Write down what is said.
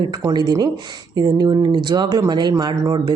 ಇಟ್ಕೊಂಡಿದ್ದೀನಿ. ಇದು ನೀವು ನಿಜವಾಗ್ಲೂ ಮನೇಲಿ ಮಾಡಿ ನೋಡಬೇಕು.